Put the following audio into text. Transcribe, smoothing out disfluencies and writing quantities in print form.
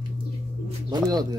बंद कर दिया।